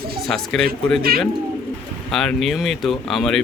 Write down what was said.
Subscribe করে দিবেন। আর নিয়মিত আমার এই